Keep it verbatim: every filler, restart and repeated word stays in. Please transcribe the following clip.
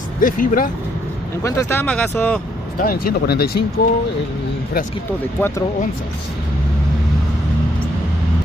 De fibra. ¿En cuánto está, Magazo? Está en ciento cuarenta y cinco el frasquito de cuatro onzas.